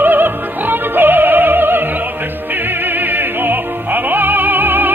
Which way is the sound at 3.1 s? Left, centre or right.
Right.